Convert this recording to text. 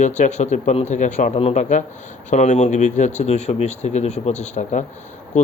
হচ্ছে 153 থেকে 158 টাকা। সোনালী মুরগি বিক্রি হচ্ছে 220 থেকে 225 টাকা।